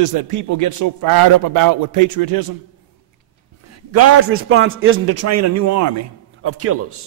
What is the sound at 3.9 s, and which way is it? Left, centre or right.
A man's voice, right.